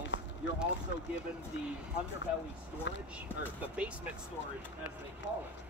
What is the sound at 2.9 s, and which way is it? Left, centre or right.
Speech, left.